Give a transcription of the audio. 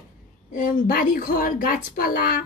বাড়িঘর, গাছপালা।